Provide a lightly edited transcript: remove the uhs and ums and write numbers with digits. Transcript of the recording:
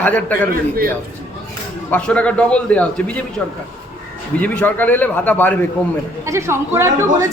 1000 টাকার দেওয়া হচ্ছে, 500 টাকা ডবল দেওয়া হচ্ছে। বিজেপি সরকার এলে ভাতা বাড়বে, কমবে না। আচ্ছা, শঙ্করাঢ্য।